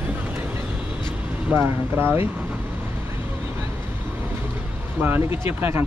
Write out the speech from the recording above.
បាទខាងក្រោយបាទនេះគឺជាផ្នែកខាង